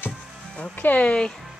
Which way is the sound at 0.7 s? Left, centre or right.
Left.